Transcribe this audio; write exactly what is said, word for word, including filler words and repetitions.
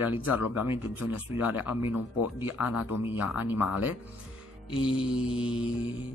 Realizzarlo ovviamente bisogna studiare almeno un po' di anatomia animale. E